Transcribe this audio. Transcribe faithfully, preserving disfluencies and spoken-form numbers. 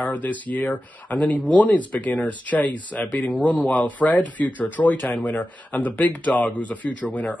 This year, and then he won his beginner's chase, uh, beating Run Wild Fred, future Troytown winner, and the Big Dog, who's a future winner.